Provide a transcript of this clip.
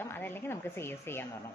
അതല്ലെങ്കിൽ നമുക്ക് CS ചെയ്യാമെന്ന് പറഞ്ഞു.